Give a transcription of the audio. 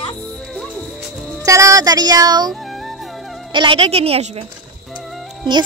চলো দাঁড়িয়ে যাও। এই লাইটার কে নিয়ে আসবে? নিয়ে।